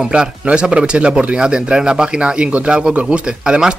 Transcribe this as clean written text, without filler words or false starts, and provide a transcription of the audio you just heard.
Comprar. No desaprovechéis la oportunidad de entrar en la página y encontrar algo que os guste. Además,